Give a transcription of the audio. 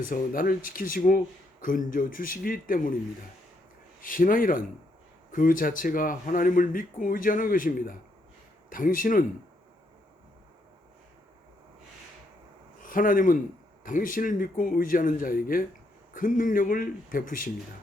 나를 지키시고 건져 주시기 때문입니다. 신앙이란 그 자체가 하나님을 믿고 의지하는 것입니다. 하나님은 당신을 믿고 의지하는 자에게 큰 능력을 베푸십니다.